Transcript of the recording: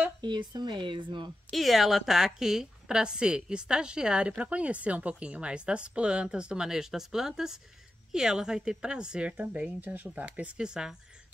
Isso mesmo. E ela está aqui para ser estagiária, para conhecer um pouquinho mais das plantas, do manejo das plantas, e ela vai ter prazer também de ajudar a pesquisar.